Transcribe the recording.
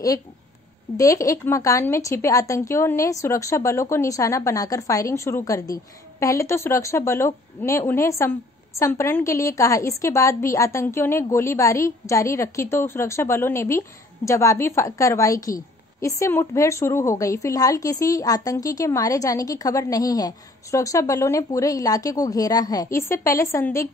देख एक मकान में छिपे आतंकियों ने सुरक्षा बलों को निशाना बनाकर फायरिंग शुरू कर दी। पहले तो सुरक्षा बलों ने उन्हें समर्पण के लिए कहा, इसके बाद भी आतंकियों ने गोलीबारी जारी रखी तो सुरक्षा बलों ने भी जवाबी कार्रवाई की। इससे मुठभेड़ शुरू हो गई। फिलहाल किसी आतंकी के मारे जाने की खबर नहीं है। सुरक्षा बलों ने पूरे इलाके को घेरा है। इससे पहले संदिग्ध।